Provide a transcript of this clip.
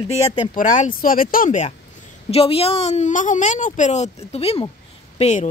Día temporal suavetón, vea. Llovía más o menos, pero tuvimos. Pero